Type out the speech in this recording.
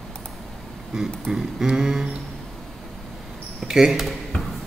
Okay.